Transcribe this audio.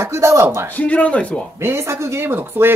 逆だわ、お前。信じられないっすわ。名作ゲームのクソ映